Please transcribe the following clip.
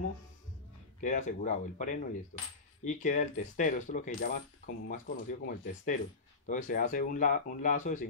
Queda asegurado el freno y esto. Y queda el testero, esto es lo que se llama como más conocido como el testero. Entonces se hace un lazo de